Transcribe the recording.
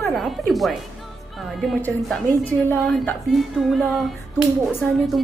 Marah, apa dia buat? Dia macam hentak meja lah, hentak pintu lah, tumbuk sana, tumbuk.